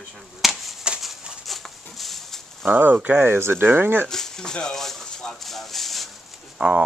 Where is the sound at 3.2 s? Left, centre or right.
Right.